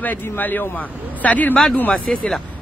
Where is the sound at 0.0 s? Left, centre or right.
Left.